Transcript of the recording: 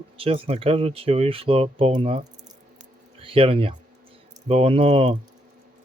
Чесно кажучи, вийшло повна херня. Бо воно.